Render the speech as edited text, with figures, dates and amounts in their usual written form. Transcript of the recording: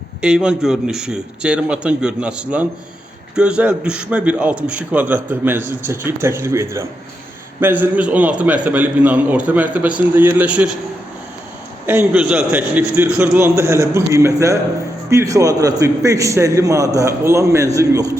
Eyvan görünüşü, Ceyranbatan gölünə açılan gözəl düşmə bir 62 kvadratlıq mənzil çəkib təklif edirəm. Mənzilimiz 16 mərtəbəli binanın orta mərtəbəsində yerləşir. Ən gözəl təklifdir. Xırdalanda hələ bu qiymətə bir kvadratı 550 manata olan mənzil yoxdur.